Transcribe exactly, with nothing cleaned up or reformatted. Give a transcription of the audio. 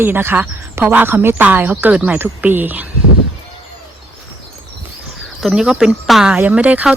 นะคะ เพราะว่าเขาไม่ตายเขาเกิดใหม่ทุกปี ตัวนี้ก็เป็นป่ายังไม่ได้เข้า